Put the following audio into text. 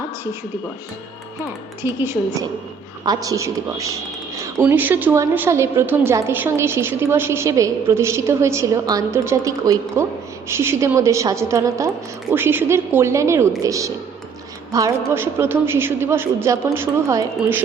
আজ শিশু দিবস। হ্যাঁ, ঠিকই শুনছেন, আজ শিশু দিবস। 1954 সালে প্রথম জাতিসংঘে শিশু দিবস হিসেবে প্রতিষ্ঠিত হয়েছিল আন্তর্জাতিক ঐক্য, শিশুদের মধ্যে সচেতনতা ও শিশুদের কল্যাণের উদ্দেশ্যে। ভারতবর্ষে প্রথম শিশু দিবস উদযাপন শুরু হয় 1900।